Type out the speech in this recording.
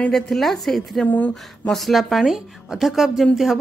ଥିଲା, ସେଇଥିରେ ମୁଁ ମସଲା ପାଣି ଅଧା କପ୍ ଯେମିତି ହେବ।